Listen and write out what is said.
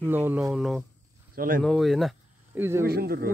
No no no. চলেন। No way না। এই যে খুবই সুন্দর।